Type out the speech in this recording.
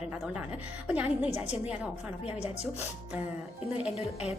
അതുകൊണ്ടാണ്. അപ്പോൾ ഞാൻ ഇന്ന് വിചാരിച്ചു, ഇന്ന് ഞാൻ ഓഫാണ്. അപ്പോൾ ഞാൻ വിചാരിച്ചു ഇന്ന് എന്റെ ഒരു